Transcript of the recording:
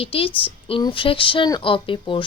It is infraction of a portion.